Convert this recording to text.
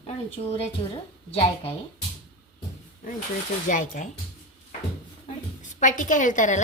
ನೋಡಿ, ಚೂರೇ ಚೂರು ಜಾಯ್ಕಾಯಿ, ನೋಡಿ, ಚೂರು ಚೂರು ಜಾಯ್ಕಾಯಿ. ನೋಡಿ, ಸ್ಫಟಿಕ ಹೇಳ್ತಾರಲ್ಲ.